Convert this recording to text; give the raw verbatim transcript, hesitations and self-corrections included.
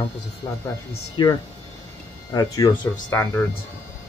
Examples of flat batteries here uh, to your sort of standard.